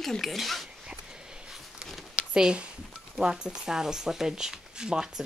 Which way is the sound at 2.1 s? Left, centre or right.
Centre.